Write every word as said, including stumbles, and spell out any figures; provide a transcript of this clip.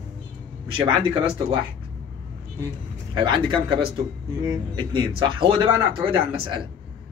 مش هيبقى عندي capacitor واحد، هيبقى عندي كام capacitor؟ اتنين، صح؟ هو ده بقى أنا اعتراضي على المسألة.